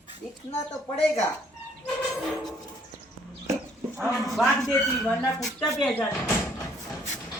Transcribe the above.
दिखना तो पड़ेगा। हम भाग देती वरना कुत्ता पहचान।